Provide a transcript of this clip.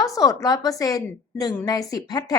โสด 100% 1 ใน 10 แฮชแท็ก